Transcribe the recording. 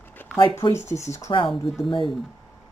High Priestess is crowned with the moon.